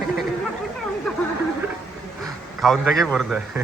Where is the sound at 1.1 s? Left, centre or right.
Centre.